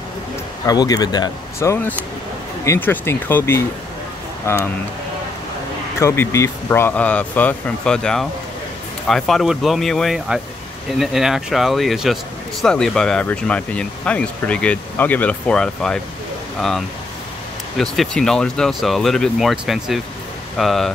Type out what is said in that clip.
I will give it that. So this interesting Kobe beef pho from Pho Dao. I thought it would blow me away. In actuality, it's just slightly above average in my opinion. I think it's pretty good. I'll give it a 4 out of 5. It was $15 though, so a little bit more expensive.